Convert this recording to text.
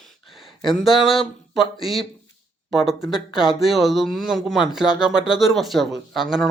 എന്താണ് ഈ പടത്തിന്റെ കഥയോ അതൊന്നും നമുക്ക് മനസ്സിലാക്കാൻ പറ്റാത്തൊരു ഫസ്റ്റ് ഹാഫ്. അങ്ങനെ.